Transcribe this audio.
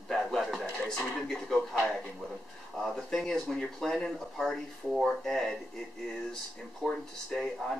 Bad weather that day, so we didn't get to go kayaking with him. The thing is, when you're planning a party for Ed, it is important to stay on